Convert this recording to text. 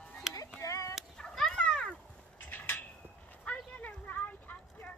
Mama! I'm gonna ride after.